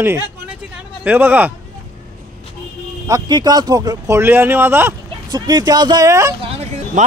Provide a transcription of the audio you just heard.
हे बघा, अख्खी काच फोडली आणि माझा चुकी त्याचा आहे.